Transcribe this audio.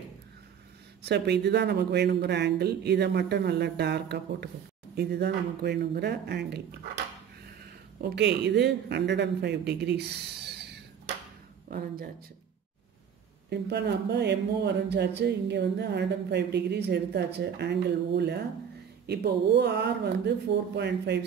So இப்போ இதுதான் நமக்கு வேணுங்கிற ஆங்கிள். இதை மட்டும் நல்லா டார்க்காக போட்டுக்கோ. இதுதான் நமக்கு வேணுங்கிற ஆங்கிள். ஓகே, இது 105 டிகிரிஸ் வரைஞ்சாச்சு. இப்போ நம்ம எம்ஓ வரைஞ்சாச்சு. இங்கே வந்து 105 டிகிரிஸ் எடுத்தாச்சு ஆங்கிள் ஓவில். இப்போ ஓஆர் வந்து 4.5.